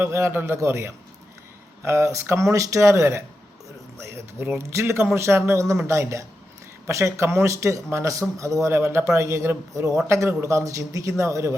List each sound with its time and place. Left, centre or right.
0.0 s speech: right